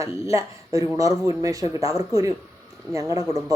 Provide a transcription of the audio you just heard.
നല്ല ഒരു ഉണർവും ഉന്മേഷവും കിട്ടും. അവർക്കൊരു ഞങ്ങളുടെ കുടുംബം.